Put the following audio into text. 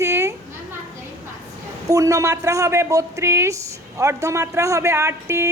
পূর্ণমাত্রা হবে 32, অর্ধমাত্রা হবে 8টি।